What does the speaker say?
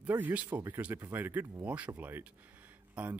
They're useful because they provide a good wash of light and